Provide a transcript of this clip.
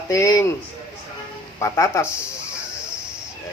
Ating patatas.